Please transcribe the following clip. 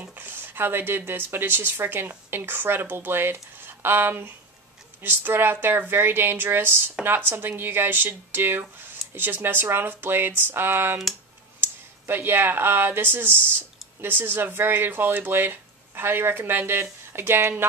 How they did this, but it's just freaking incredible blade. Just throw it out there, very dangerous. Not something you guys should do. It's just mess around with blades. But yeah, this is a very good quality blade. Highly recommended. Again, not